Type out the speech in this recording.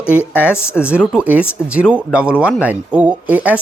AS 02 H 0119 O AS.